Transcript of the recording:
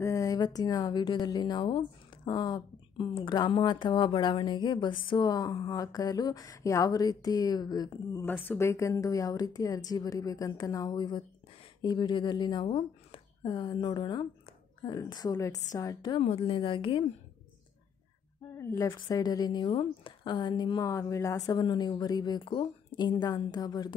ಇವತ್ತಿನ ವಿಡಿಯೋದಲ್ಲಿ ನಾವು ಗ್ರಾಮ ಅಥವಾ ಬಡಾವಣೆಗೆ ಬಸ್ಸು ಹಾಕಲು ಯಾವ ರೀತಿ ಬಸ್ಸು ಬೇಕೆಂದು ಯಾವ ರೀತಿ ಅರ್ಜಿ ಬರಿಬೇಕಂತ ನಾವು ಇವತ್ತು ಈ ವಿಡಿಯೋದಲ್ಲಿ ನಾವು ನೋಡೋಣ. So let's start. ಮೊದಲನೇದಾಗಿ ಲೆಫ್ಟ್ ಸೈಡಲ್ಲಿ ನೀವು ನಿಮ್ಮ ವಿಳಾಸವನ್ನು ನೀವು ಬರೀಬೇಕು, ಇಂದ ಅಂತ ಬರೆದು.